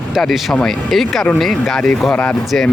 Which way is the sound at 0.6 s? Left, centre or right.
Centre.